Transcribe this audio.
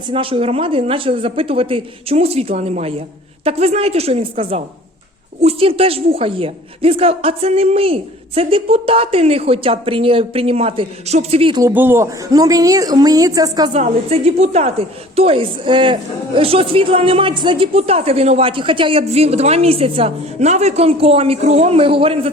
Нашої громади почали запитувати, чому світла немає. Так ви знаєте, що він сказав? У стін теж вуха є. Він сказав, а це не ми, це депутати не хочуть приймати, щоб світло було. Ну мені це сказали, це депутати. Тобто, що світла немає, це депутати винуваті. Хоча я 2 місяці на виконкомі, кругом ми говоримо за.